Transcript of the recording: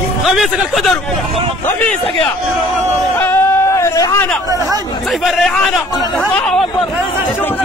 خميسك القدر، خميسك يا ريحانة، سيف الريحانه. الله أكبر.